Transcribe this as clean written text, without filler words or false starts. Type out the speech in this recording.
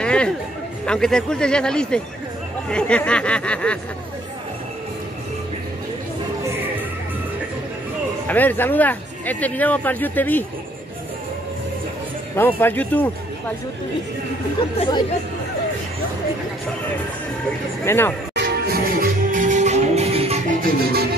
Aunque te ocultes, ya saliste. A ver, saluda. Este video va para el YouTube. Vamos para el YouTube. Para el YouTube. Bueno.